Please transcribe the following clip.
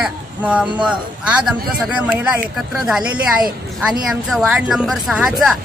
आज आमच्या सगळ्या महिला एकत्र झालेले आहे आणि आमचं वार्ड नंबर 6चा.